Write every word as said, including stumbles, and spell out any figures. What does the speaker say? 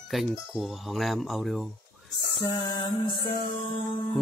Kênh của Hoàng Lam Audio. Hôm